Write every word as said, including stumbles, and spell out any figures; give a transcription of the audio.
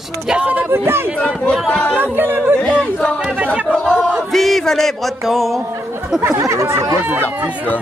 Cassez les bouteilles! Cassez les bouteilles! Vive les Bretons! C'est quoi ces artistes là?